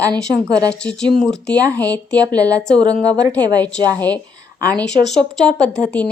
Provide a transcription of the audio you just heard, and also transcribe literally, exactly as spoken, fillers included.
आणि शंकराची जी मूर्ती आहे ती आपल्याला चौरंगावर ठेवायची आहे आणि षोडशोपचार पद्धतीने.